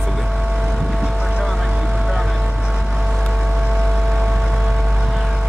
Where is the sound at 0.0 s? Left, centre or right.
Centre.